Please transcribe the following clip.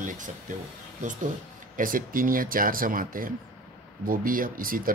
लिख सकते हो। दोस्तों ऐसे 3 या 4 सम आते हैं, वो भी आप इसी तरह।